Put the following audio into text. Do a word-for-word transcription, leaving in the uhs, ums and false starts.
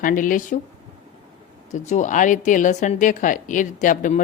ખાંડી લઈશું. તો જો આ રીતે લસણ દેખાય એ રીતે આપણે.